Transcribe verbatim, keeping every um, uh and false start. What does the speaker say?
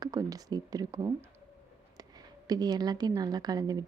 கொஞ்சம் சேர்த்துருக்கோம். இப்போ இது எல்லாத்தையும் நல்லா கலந்து விட்டு.